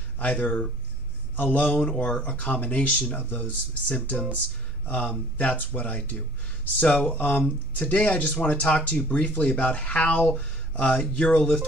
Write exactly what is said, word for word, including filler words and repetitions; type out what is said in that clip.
Either alone or a combination of those symptoms. Um, that's what I do. So um, today I just want to talk to you briefly about how uh, UroLift